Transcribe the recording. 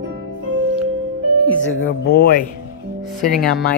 He's a good boy, sitting on my